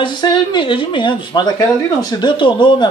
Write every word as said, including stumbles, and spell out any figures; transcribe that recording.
Mas isso aí é de menos. Mas aquela ali não, se detonou, minha.